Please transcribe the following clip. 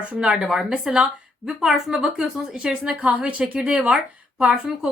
Parfümler de var. Mesela bir parfüme bakıyorsunuz, içerisinde kahve çekirdeği var. Parfüm.